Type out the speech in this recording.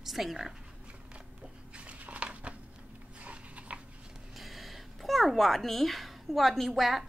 Singer. Poor Wodney. Wodney Wat.